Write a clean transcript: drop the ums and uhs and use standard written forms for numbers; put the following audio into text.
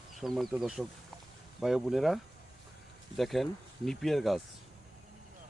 সম্মানিত দর্শক ভাই বোনেরা, দেখেন নিপিয়ার গাছ।